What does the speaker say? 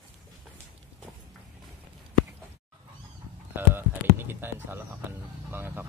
Hari ini kita insya Allah akan mengevakuasi.